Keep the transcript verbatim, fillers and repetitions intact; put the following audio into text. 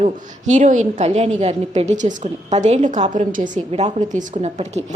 Heroine Kalyani గారిని పెళ్లి చేసుకుని పదేళ్లు కాపురం చేసి విడాకులు తీసుకున్నప్పటికీ.